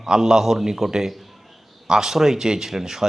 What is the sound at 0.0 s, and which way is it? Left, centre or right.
Speech, centre.